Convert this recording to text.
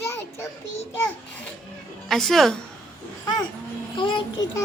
असं.